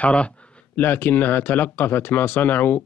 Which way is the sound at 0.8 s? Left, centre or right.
Left.